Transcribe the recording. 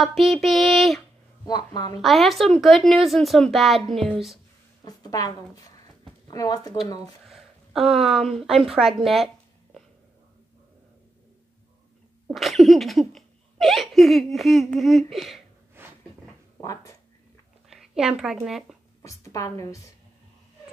Pee-pee. What, Mommy? I have some good news and some bad news. What's the bad news? I mean, what's the good news? I'm pregnant. What? Yeah, I'm pregnant. What's the bad news?